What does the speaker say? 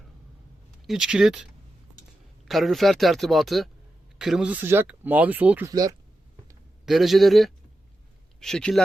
İç kilit, kalorifer tertibatı, kırmızı sıcak, mavi soğuk üfler, dereceleri, şekiller.